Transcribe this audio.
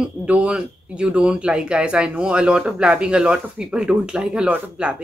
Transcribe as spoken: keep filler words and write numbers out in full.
Don't you don't like, guys. I know a lot of blabbing, a lot of people don't like a lot of blabbing.